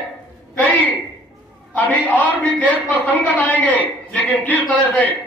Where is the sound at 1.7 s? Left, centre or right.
Left.